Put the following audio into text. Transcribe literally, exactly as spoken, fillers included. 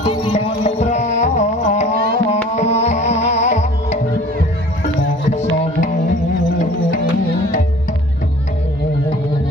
Mantra. Mangsa.